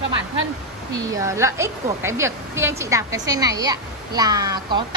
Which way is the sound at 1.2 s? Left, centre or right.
Centre.